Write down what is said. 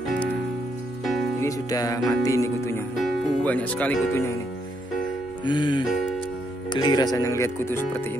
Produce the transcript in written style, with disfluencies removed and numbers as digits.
Ini sudah mati ini kutunya. Banyak sekali kutunya ini. Geli rasanya ngelihat kutu seperti ini.